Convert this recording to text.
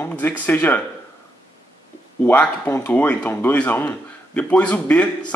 Vamos dizer que seja o A que pontuou, então 2 a 1. Depois o B